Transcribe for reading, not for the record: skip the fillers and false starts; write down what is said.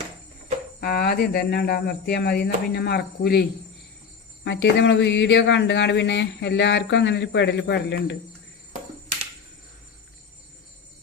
ആദ്യം തന്നെ അമർത്തിയാൽ മതി, എന്നാൽ പിന്നെ മറക്കൂലേ. മറ്റേത് നമ്മൾ വീഡിയോ കണ്ടുകാണ്ട് പിന്നെ എല്ലാവർക്കും അങ്ങനെ ഒരു പെടലുണ്ട്.